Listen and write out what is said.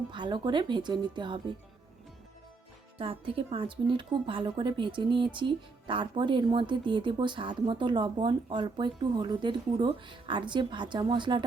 ভালো করে ভেজে নিতে হবে। 4 থেকে 5 মিনিট খুব ভালো করে ভেজে নিয়েছি। তারপর এর মধ্যে দিয়ে দেবো স্বাদ মতো লবণ, অল্প একটু হলুদের গুঁড়ো আর যে ভাজা মশলাটা।